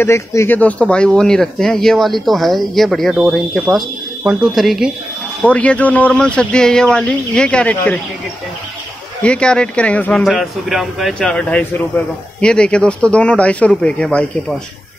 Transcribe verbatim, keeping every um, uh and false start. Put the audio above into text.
देख देखिए दोस्तों भाई वो नहीं रखते हैं। ये वाली तो है, ये बढ़िया डोर है इनके पास one two three की। और ये जो नॉर्मल सद्दी है ये वाली, ये क्या रेट के रहेंगे? ये क्या रेट के रहेंगे उस्मान भाई? चार सौ ग्राम का है, चार ढाई सौ रुपये का। ये देखिए दोस्तों दोनों ढाई सौ रुपये के भाई के पास।